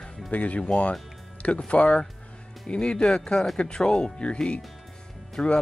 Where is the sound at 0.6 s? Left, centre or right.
Centre.